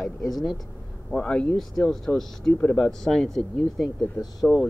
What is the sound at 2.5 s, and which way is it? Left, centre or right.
Speech, left.